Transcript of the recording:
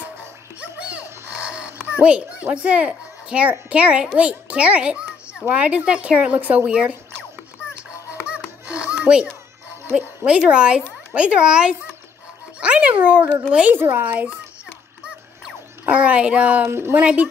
Wait, what's a carrot? Carrot? Wait, carrot? Why does that carrot look so weird? Wait, laser eyes. Laser eyes? I never ordered laser eyes. All right, when I beat